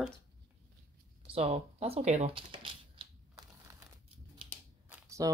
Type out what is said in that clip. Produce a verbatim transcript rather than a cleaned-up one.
So that's okay though. So.